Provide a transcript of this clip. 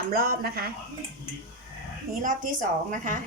รอบนะคะ นี้รอบที่สองนะคะ